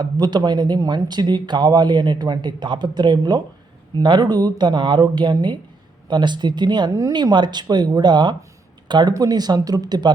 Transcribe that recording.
అద్భుతమైనది, మంచిది కావాలి అనేటువంటి తాపత్రయంలో నరుడు తన ఆరోగ్యాన్ని, తన స్థితిని అన్నీ మర్చిపోయి కూడా కడుపుని సంతృప్తి.